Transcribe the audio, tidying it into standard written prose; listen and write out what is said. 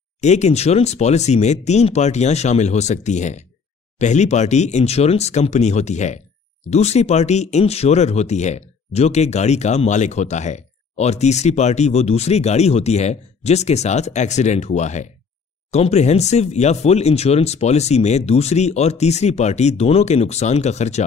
एक insurance policy में तीन पार्टियां शामिल हो सकती हैं। पहली party insurance company होती है, दूसरी पार्टी इंश्योरर होती है जो कि गाड़ी का मालिक होता है, और तीसरी पार्टी वो दूसरी गाड़ी होती है जिसके साथ एक्सीडेंट हुआ है। कॉम्प्रिहेंसिव या full insurance policy में दूसरी और तीसरी पार्टी दोनों के नुकसान का खर्चा।